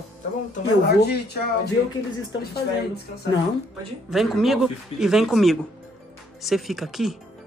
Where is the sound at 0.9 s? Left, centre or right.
Left.